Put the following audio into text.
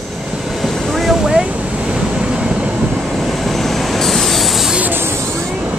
308, 383.